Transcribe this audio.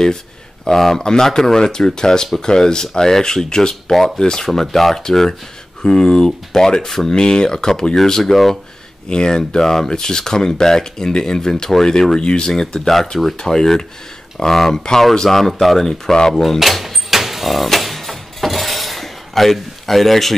I'm not going to run it through a test because I actually just bought this from a doctor who bought it from me a couple years ago, and it's just coming back into inventory. They were using it. The doctor retired. Powers on without any problems. I had actually